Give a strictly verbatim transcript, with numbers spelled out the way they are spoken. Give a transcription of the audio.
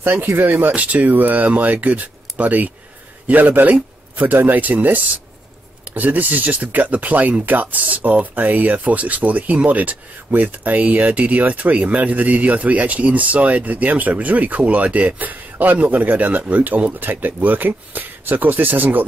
Thank you very much to uh, my good buddy Yellow Belly for donating this. So this is just the, gut, the plain guts of a uh, four six four that he modded with a uh, D D I three and mounted the D D I three actually inside the, the Amstrad, which is a really cool idea. I'm not gonna go down that route. I want the tape deck working. So of course this hasn't got